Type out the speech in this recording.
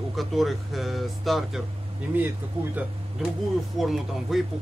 У которых стартер имеет какую-то другую форму, там выпуклую.